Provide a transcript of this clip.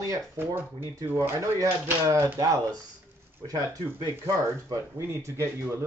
At 4. We need to. I know you had Dallas, which had 2 big cards, but we need to get you a little.